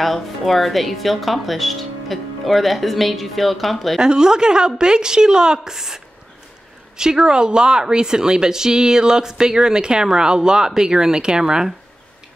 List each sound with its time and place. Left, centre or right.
0.0 s speech: centre
4.0 s speech: centre